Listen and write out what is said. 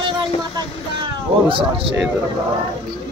वाली माता जी दा। बोल सांचे दरबार की।